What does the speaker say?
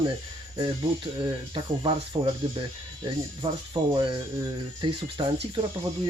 But taką warstwą, jak gdyby warstwą tej substancji, która powoduje,